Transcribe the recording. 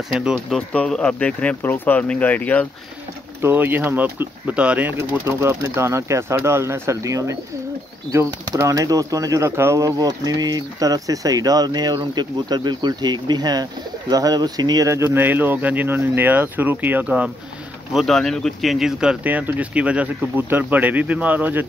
हैं दोस्तों, आप देख रहे हैं pro farming ideas. तो ये हम आपको बता रहे हैं कि कबूतरों को आपने दाना कैसा डालना है सर्दियों में। जो पुराने दोस्तों ने जो रखा हुआ वो अपनी भी तरफ से सही डालने हैं और उनके कबूतर बिल्कुल ठीक भी हैं। ज़ाहिर है वो सीनियर हैं, जो नए लोग हैं जिन्होंने नया शुरू किया काम, वो दाने में कुछ चेंजेस करते हैं तो जिसकी वजह से कबूतर बड़े भी बीमार हो जाते।